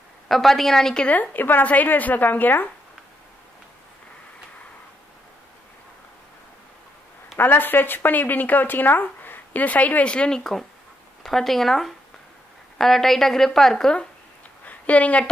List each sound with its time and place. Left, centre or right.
0.3 s a woman's voice: centre
1.0 s speech: left
7.3 s speech: left; by 10.4 s centre
11.2 s a woman's voice: centre
14.6 s a sound: left